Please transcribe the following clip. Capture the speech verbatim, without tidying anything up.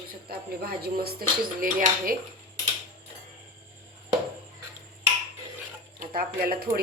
शकता आपली भाजी मस्त शिजलेली आहे. आता आपल्याला थोडी.